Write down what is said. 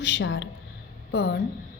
हुशार, पण.